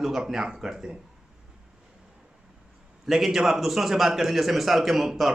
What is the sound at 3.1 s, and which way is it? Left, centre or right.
A man's voice, centre.